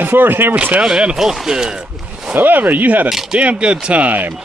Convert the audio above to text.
Forward, hammer down, and holster. However, you had a damn good time.